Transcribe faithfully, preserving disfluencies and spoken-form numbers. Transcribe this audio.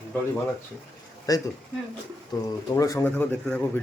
ডলি বানাচ্ছে, তাই তো? তো তোমরা সঙ্গে থাকো, দেখতে থাকো।